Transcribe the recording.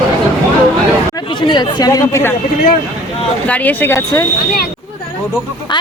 আমরা পিছনে যাচ্ছি, আমি অঙ্কিতা। গাড়ি এসে গেছে।